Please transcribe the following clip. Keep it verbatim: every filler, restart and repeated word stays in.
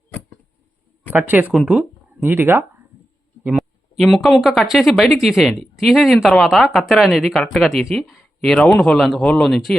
Cut చేసుకుంటూ నీట్గా ఈ ము- ఈ ముక్క ముక్క కట్ చేసి బయటికి తీసేయండి. తీసేసిన తర్వాత కత్తెర అనేది కరెక్ట్గా తీసి ఈ రౌండ్ హోల్ హోల్లో నుంచి.